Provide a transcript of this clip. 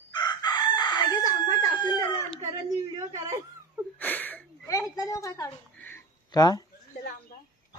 लगेच आंबा टाकून दिला आणि करण व्हिडिओ करायला. ए, इथला देऊ काय काढून? का? त्याला आंबा.